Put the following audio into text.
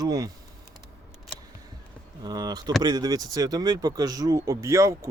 Хто прийде дивитися цей автомобіль, покажу об'явку.